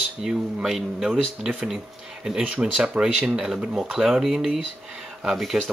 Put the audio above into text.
You may notice the difference in instrument separation and a little bit more clarity in these because the